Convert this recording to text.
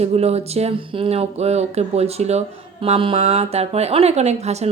সেগুলো হচ্ছে ওকে বলছিল মাম্মা, তারপরে অনেক অনেক ভাষা।